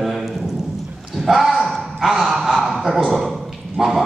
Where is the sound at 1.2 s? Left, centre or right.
Centre.